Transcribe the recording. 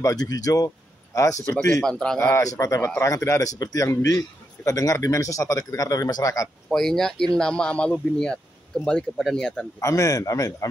Baju hijau seperti pantrangan, seperti pantrangan tidak ada seperti yang kita dengar di medsos atau kita dengar dari masyarakat. Poinnya innama amalu biniat, kembali kepada niatan kita. Amin, amin.